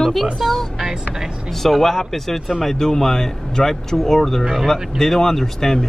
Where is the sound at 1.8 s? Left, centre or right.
Centre.